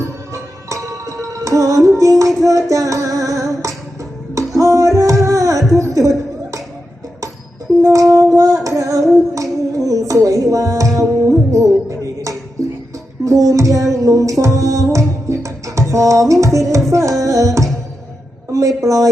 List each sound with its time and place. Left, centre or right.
0.0 s music: right
5.7 s chuckle: right
7.8 s a sound: right
8.6 s female singing: right
9.3 s music: right
18.8 s a sound: right